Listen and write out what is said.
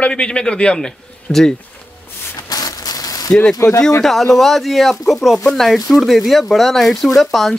भी बीच में कर दिया हमने। जी। ये देखो जी, उठा लो आज, ये आपको proper night suit दे दिया, बड़ा नाइट सूट है, पाँच।